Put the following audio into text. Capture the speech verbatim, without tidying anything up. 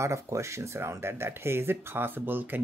Lot of questions around that, that hey, is it possible? Can